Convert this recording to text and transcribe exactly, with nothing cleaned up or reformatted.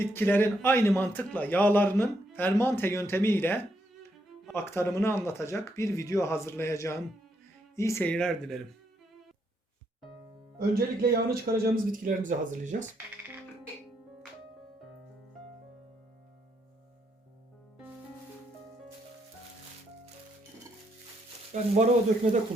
Bitkilerin aynı mantıkla yağlarının fermante yöntemiyle aktarımını anlatacak bir video hazırlayacağım. İyi seyirler dilerim. Öncelikle yağını çıkaracağımız bitkilerimizi hazırlayacağız. Ben varroa dökmede